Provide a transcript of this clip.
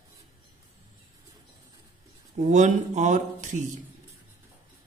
1 or 3.